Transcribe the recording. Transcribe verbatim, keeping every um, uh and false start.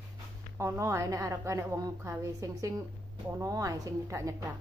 Ono ae nek arep enek wong gawe sing sing ono ae sing nyedak-nyedak.